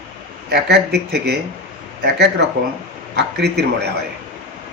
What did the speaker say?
এক এক দিক থেকে এক এক রকম আকৃতির মনে হয়।